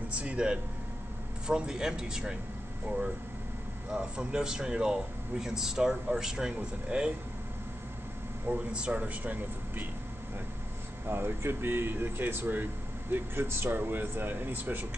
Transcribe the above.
Can see that from the empty string, or from no string at all, we can start our string with an A, or we can start our string with a B. Right? There could be the case where it could start with any special.